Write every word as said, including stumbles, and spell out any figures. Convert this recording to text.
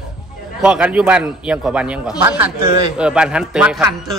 พ่อกันอยู่บ้านเอียงกว่าบ้านเอียงกว่า บ้านหันเตย เออบ้านหันเตยครับ วัดหันเต